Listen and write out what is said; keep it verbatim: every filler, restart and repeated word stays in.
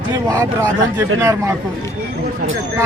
వాపు రాదని చెప్పినారు మాకు.